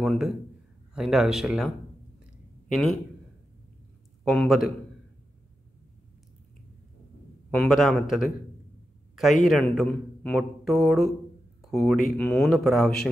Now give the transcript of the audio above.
കൊണ്ട് അതിന്റെ ആവശ്യമില്ല. ഇനി ഒമ്പതാമത്തത് കൈ രണ്ടും മുട്ടോടു കൂടി 3 പ്രാവശ്യം.